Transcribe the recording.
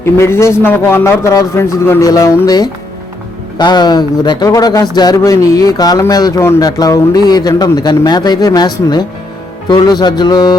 ఈ మెడిటేషన్ ఒక 1 అవర్ తర్వాత ఫ్రెండ్స్ ఇదిగోండి ఇలా ఉంది. రెక్కలు కూడా కాస్త జారిపోయినాయి. కాళ్ళ మీద చూడండి అట్లా ఉండి తింటుంది, కానీ మేత అయితే మేస్తుంది. తోళ్ళు సజ్జలు.